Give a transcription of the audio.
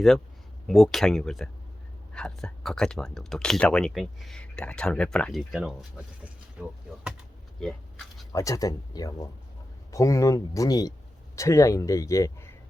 그래서 목향이 그래서 알았어. 거기까지만. 또 길다 보니까 내가 저는 몇 번 알려줬잖아. 어쨌든 예. 어쨌든 뭐 복눈 무늬 천량인데 이게.